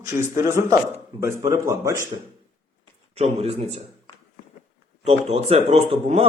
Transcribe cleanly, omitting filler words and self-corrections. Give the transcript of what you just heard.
Чистий результат, без переплат, бачите? В чому різниця? Тобто, оце просто бумага.